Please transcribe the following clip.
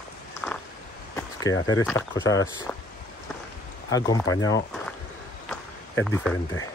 Es que hacer estas cosas acompañado es diferente.